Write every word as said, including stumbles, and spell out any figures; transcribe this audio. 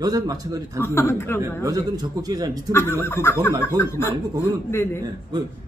여자도 마찬가지 단중형입니다. 그런가요? 예, 여자들은 젖꼭지가 잘 밑으로 내려가는데 그거 거기 말고 거기 말고 거기는 네네. 예, 그.